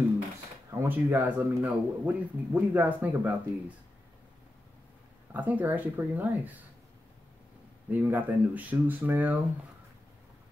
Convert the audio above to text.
I want you guys to let me know, what do you guys think about these? I think they're actually pretty nice. They even got that new shoe smell.